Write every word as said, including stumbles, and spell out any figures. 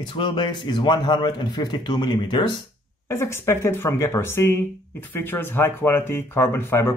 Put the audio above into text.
Its wheelbase is one hundred fifty-two millimeters. As expected from Gep R C, it features high-quality carbon fiber.